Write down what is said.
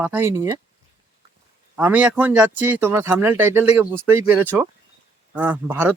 মাথায় নিয়ে আমি এখন যাচ্ছি। তোমরা থাম্বনেল টাইটেল দেখে বুঝতেই পেরেছো, ভারত।